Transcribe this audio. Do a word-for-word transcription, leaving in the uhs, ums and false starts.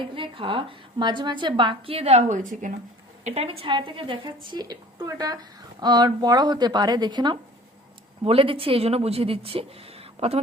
রেখা মাঝে মাঝে বাঁকিয়ে দেওয়া হয়েছে কেন? এটা আমি ছায়া থেকে দেখাচ্ছি, একটু এটা বড় হতে পারে, দেখে নাও, বলে দিচ্ছি, এই জন্য বুঝিয়ে দিচ্ছি। প্রথমে।